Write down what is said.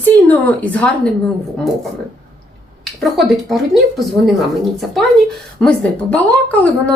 І з гарними умовами. Проходить пару днів, позвонила мені ця пані, ми з нею побалакали, вона